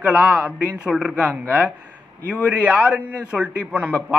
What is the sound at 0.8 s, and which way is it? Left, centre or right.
A man's voice, centre.